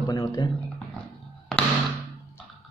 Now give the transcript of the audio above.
बने होते हैं।